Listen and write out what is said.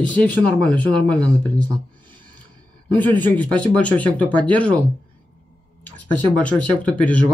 С ней все нормально она перенесла. Ну все, девчонки, спасибо большое всем, кто поддерживал. Спасибо большое всем, кто переживал.